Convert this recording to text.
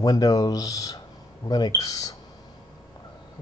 Windows, Linux.